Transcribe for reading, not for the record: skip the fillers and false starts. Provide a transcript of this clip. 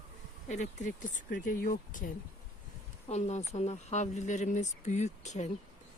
Elektrikli süpürge yokken, ondan sonra havlilerimiz büyükken.